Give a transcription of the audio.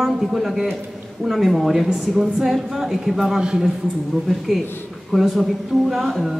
Avanti quella che è una memoria che si conserva e che va avanti nel futuro, perché con la sua pittura